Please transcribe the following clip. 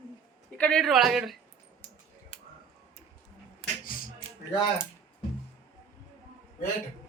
ಈ ಕಡೆ ಇಡ್ರಿ, ಒಳಗೆ ಇಡ್ರಿ. ಈಗ ವೇಟ್.